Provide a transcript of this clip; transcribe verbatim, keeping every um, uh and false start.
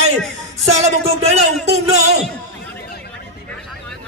Sẽ là một cuộc đối đầu bùng nổ.